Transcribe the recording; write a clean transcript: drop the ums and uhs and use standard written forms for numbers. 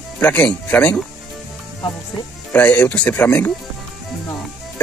Pra quem? Flamengo? Pra você? Pra eu torcer Flamengo? Não.